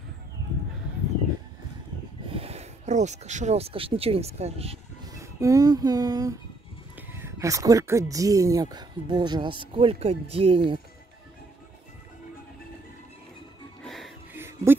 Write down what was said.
Роскошь, роскошь, ничего не скажешь. Угу. А сколько денег, боже, а сколько денег. Быть.